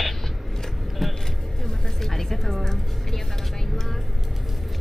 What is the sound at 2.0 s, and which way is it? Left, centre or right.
Music, centre.